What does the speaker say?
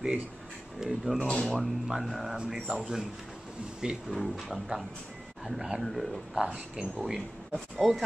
Place, don't know one month how many thousand is paid to Kangkang. Hundred of cars can go in. Old.